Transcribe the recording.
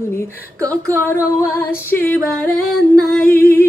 に心は縛れない。